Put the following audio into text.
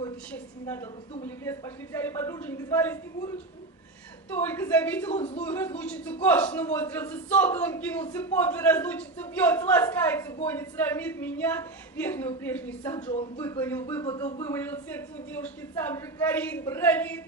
Это счастье не надо, вздумали в лес, пошли, взяли подруженька, звали Снегурочку. Только заметил он злую разлучницу, коршуном воззрился, соколом кинулся подле разлучницы, бьется, ласкается, гонит, срамит меня. Верную прежнюю сам же он выклонил, выплакал, вымолил сердце у девушки, сам же корит, бранит.